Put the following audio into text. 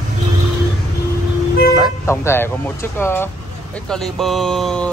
Đấy, tổng thể của một chiếc Excalibur.